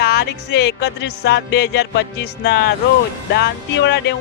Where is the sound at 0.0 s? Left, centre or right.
Left.